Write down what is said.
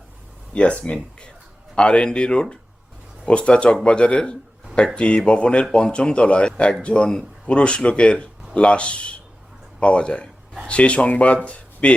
Yasmin. RND road, Posta চকবাজারের একটি ভবনের পঞ্চম তলায় একজন পুরুষ লোকের লাশ পাওয়া যায়। সেই সংবাদ পেয়ে।